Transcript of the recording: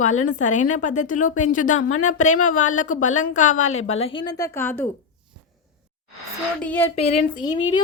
వాళ్ళను సరైన పద్ధతిలో పెంచుదాం. మన ప్రేమ వాళ్లకు బలం కావాలి, బలహీనత కాదు. So dear parents, ఈ వీడియో.